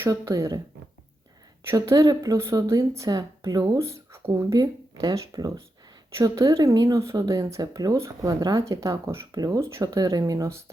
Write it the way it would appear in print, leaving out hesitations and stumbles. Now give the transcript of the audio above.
4. 4 плюс 1 – це плюс, в кубі теж плюс. 4 мінус 1 – це плюс, в квадраті також плюс, 4 мінус